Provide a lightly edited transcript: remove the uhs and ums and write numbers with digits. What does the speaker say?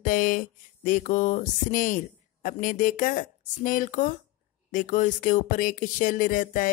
है। देखो स्नेल, आपने देखा स्नेल को? देखो इसके ऊपर एक शेल रहता है।